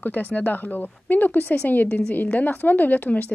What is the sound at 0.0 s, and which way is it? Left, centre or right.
A woman's voice, left.